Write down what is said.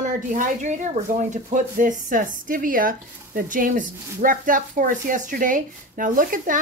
On our dehydrator, we're going to put this stevia that James rucked up for us yesterday. Now look at that.